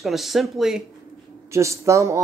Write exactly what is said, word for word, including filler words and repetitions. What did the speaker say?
Gonna simply just thumb